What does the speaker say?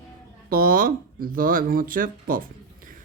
ত, জ এবং হচ্ছে কফ।